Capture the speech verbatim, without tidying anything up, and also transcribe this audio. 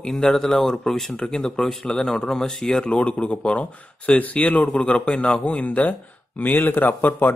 இந்த இடத்துல ஒரு ப்ரொவிஷன் இருக்குது. இந்த ப்ரொவிஷனில் தான் என்ன பண்ணுறோம், நம்ம ஷியர் லோடு கொடுக்க போகிறோம். So shear load கொடுக்குறப்ப என்ன ஆகும், இந்த மேல இருக்கிற அப்பர் பார்ட்.